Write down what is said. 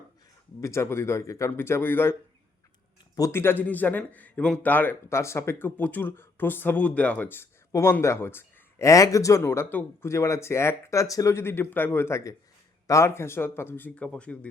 বিচারপতিদ্বয়কে, কারণ বিচারপতিদ্বয় প্রতিটা জিনিস জানেন এবং তার সাপেক্ষে প্রচুর ঠোস সাবুত দেওয়া হয়েছে, প্রমাণ দেওয়া হয়েছে। একজন, ওরা তো খুঁজে বেড়াচ্ছে, একটা ছেলেও যদি ডিপ্রাইভ হয়ে থাকে তার খেসারত প্রাথমিক শিক্ষা পর্ষদ।